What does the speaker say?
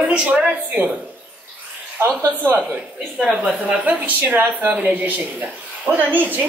Görünüş olarak su yolu. Altta su akıyor. Üst taraf basamaklı bir kişinin rahat sığabileceği şekilde. O da niçin?